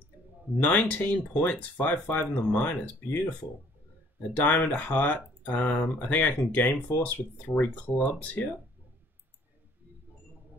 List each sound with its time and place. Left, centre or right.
0.6 s speech: left
4.5 s speech: left